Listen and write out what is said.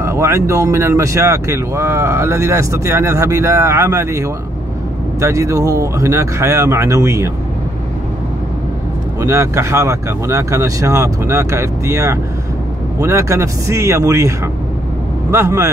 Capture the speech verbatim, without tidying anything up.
وعندهم من المشاكل، والذي لا يستطيع أن يذهب إلى عمله، تجده هناك حياة معنوية، هناك حركة، هناك نشاط، هناك ارتياح، هناك نفسية مريحة مهما.